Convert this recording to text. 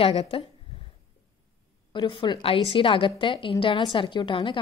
അകത്ത് ഒരു ഫുൾ ICയുടെ അകത്തെ ഇൻറ്റേർണൽ സർക്യൂട്ടാണ്.